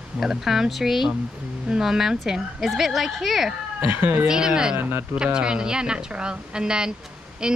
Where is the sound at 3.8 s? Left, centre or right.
Right.